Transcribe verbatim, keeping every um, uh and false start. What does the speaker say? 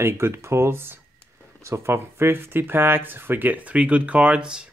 Any good pulls. So from fifty packs, if we get three good cards,